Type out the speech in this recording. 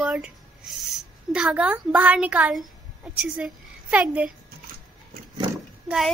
धागा बाहर निकाल, अच्छे से फेंक दे। गाइस।